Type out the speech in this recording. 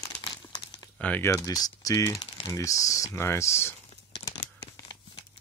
I got this tea in this nice